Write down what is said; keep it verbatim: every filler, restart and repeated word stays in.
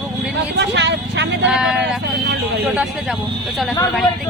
ঘুরে নিয়েছি, আর এখন টোটো আসলে যাবো। তো চলো এখন বাড়িতে।